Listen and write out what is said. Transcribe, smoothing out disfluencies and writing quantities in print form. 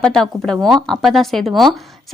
அப்பத்தா கூப்பிடவும் அப்பதான் சேதுவும்.